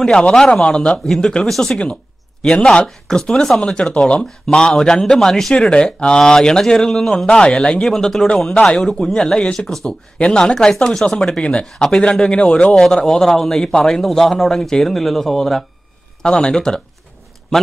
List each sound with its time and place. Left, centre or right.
0.3 s a man's voice: centre
0.6 s a man's voice: centre
5.5 s a man's voice: centre
7.2 s a man's voice: centre
10.4 s a man's voice: centre
12.7 s a man's voice: centre
16.2 s a man's voice: centre